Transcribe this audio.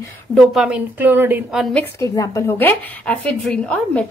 Dopamine, क्लोनोडिन और mixed के example हो गए एफिड्रिन और।